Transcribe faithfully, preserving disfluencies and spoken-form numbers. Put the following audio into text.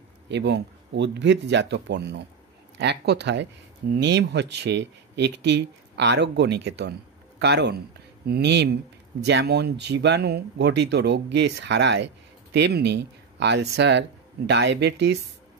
এবং উদ্ভিদজাত পণ্য। এক কথায় নিম হচ্ছে একটি আরোগ্য নিকেতন, কারণ নিম যেমন জীবাণু ঘটিত রোগকে সারায়, তেমনি আলসার, ডায়াবেটিস।